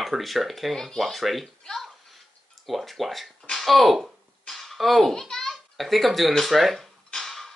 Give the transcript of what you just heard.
I'm pretty sure I can. Watch, ready? Watch, watch. Oh! Oh! I think I'm doing this right.